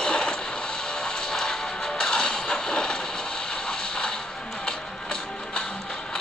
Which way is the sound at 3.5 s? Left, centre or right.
Left.